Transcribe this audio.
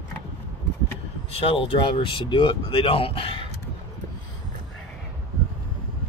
Shuttle drivers should do it, but they don't.